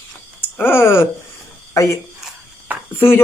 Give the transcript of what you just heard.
ไอ ซื้อ